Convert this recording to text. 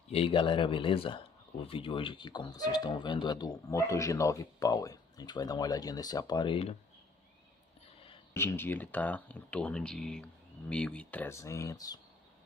E aí galera, beleza? O vídeo hoje aqui, como vocês estão vendo, é do Moto G9 Power. A gente vai dar uma olhadinha nesse aparelho. Hoje em dia ele tá em torno de 1.300.